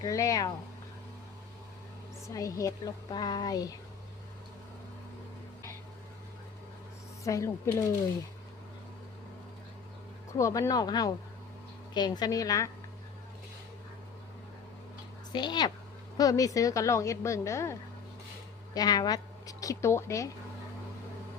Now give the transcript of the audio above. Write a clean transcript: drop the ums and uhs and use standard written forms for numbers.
แล้ว ใส่เห็ดลงไป ใส่ลงไปเลย ครัวบ้านนอกเฮา แกงซะนี่ละ แซ่บ เพื่อมีซื้อก็ลองเอ็ดเบิ่งเด้อ อย่าหาว่าขี้โต๊ะเด้